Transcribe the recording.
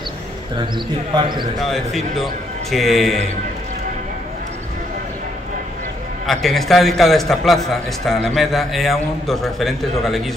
Transmitir parte da Estaba dicindo que a quen está dedicada esta plaza, esta Alameda, é a un dos referentes do galeguismo.